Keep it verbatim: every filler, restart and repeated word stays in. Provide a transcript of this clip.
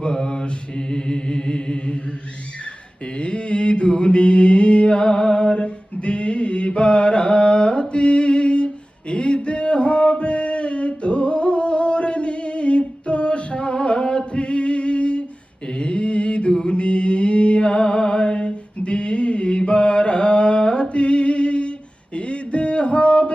বাসি। এই দুনিয়ার দিবারাতি ঈদ হবে তোর নিত্য সাথী। এই দুনিয়ায় দিবারাতি ঈদ হবে।